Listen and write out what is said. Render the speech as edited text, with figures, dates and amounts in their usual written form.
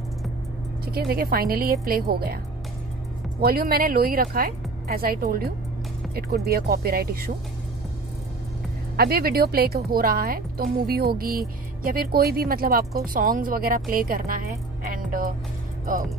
ठीक है, देखिए फाइनली ये प्ले हो गया। वॉल्यूम मैंने लो ही रखा है, as I told you it could be a copyright issue. अब ये वीडियो प्ले हो रहा है तो मूवी होगी या फिर कोई भी मतलब आपको सॉन्ग्स वगैरह प्ले करना है एंड।